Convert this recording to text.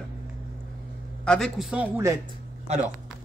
Avec ou sans roulette. Alors,